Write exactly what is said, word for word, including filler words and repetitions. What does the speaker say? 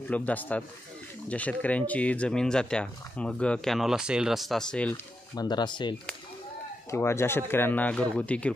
उपलब्ध असतात. ज्या शेतकऱ्यांची जमीन जात्या, मग कॅनॉल असेल, रस्ता असेल, बंधारा असेल किंवा ज्या शेतकऱ्यांना घरगुती किरकोळ.